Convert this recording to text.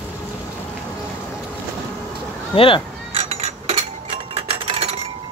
Mira.